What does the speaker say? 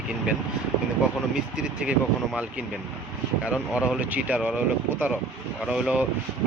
কিনবেন, কিন্তু কখনো মিস্ত্রির থেকে কখনো মাল কিনবেন না। কারণ ওরা হলো চিটার, ওরা হলো প্রতারক, ওরা হলো।